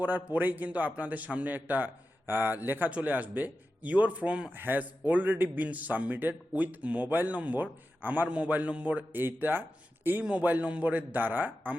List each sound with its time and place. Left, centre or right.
0.0 s a man's voice: right
4.5 s a man's voice: right
9.1 s a man's voice: right